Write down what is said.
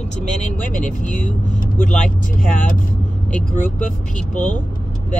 To men and women, if you would like to have a group of people.